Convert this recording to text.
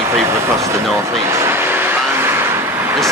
People across the northeast. And this